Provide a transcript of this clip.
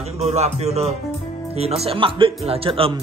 Những đôi loa Pioneer thì nó sẽ mặc định là chất âm.